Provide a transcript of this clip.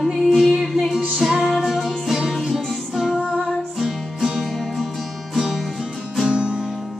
The evening shadows and the stars appear.